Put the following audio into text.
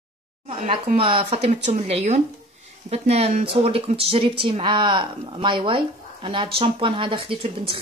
معكم فاطمة من العيون. بغيت نصور لكم تجربتي مع ماي واي. أنا هاد الشامبوان هذا خديته لبنت.